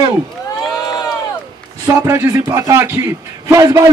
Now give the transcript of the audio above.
Só pra desempatar aqui. Faz barulho.